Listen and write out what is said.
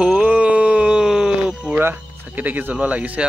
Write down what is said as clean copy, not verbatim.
পূৰা চাকি তাকি জ্বলোৱা লাগিছে।